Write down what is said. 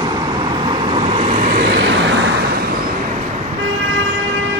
(no speech)